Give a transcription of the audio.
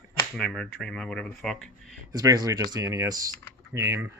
Nightmare Dreamia, whatever the fuck. It's basically just the NES game.